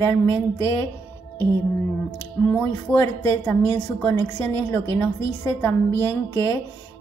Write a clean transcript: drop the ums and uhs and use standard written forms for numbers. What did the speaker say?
Realmente muy fuerte también su conexión, es lo que nos dice también que